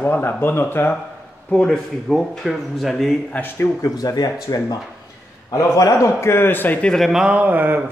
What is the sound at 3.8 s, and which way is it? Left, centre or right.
Speech, left.